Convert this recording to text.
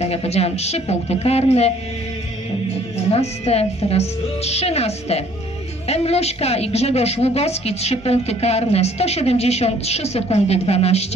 Tak jak powiedziałam, 3 punkty karne. 12, teraz 13. Emluśka i Grzegorz Ługowski, 3 punkty karne, 173 sekundy 12.